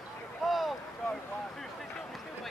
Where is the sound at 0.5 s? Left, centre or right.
Centre.